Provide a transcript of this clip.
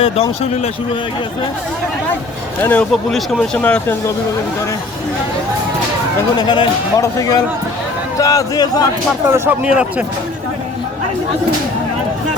ধ্বংসলীলা শুরু হয়ে গিয়েছে। এখানে উপ পুলিশ কমিশনার আছেন বিভাগের ভিতরে। দেখুন এখানে মোটরসাইকেল যা যে যা পারতাছে সব নিয়ে যাচ্ছে।